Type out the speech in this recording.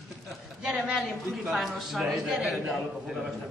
Gyere mellém tulipánossal, és gyere ide.